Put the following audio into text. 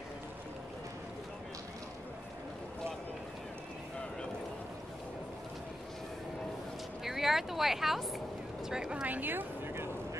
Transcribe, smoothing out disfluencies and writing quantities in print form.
Here we are at the White House. It's right behind you.